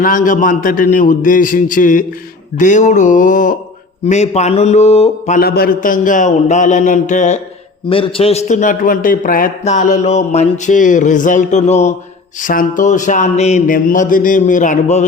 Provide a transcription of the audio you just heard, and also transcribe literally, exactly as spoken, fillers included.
జనాంగం అంతటిని ఉద్దేశించి దేవుడు మీ పనులు ఫలభరితంగా ఉండాలనంటే, మీరు చేస్తున్నటువంటి ప్రయత్నాలలో మంచి రిజల్టును, సంతోషాన్ని, నెమ్మదిని మీరు అనుభవి.